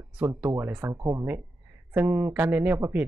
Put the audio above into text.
ສ່ວນຕົວ ແລະ ສັງຄົມນີ້. ເຊິ່ງການແນະແນວປະເພດ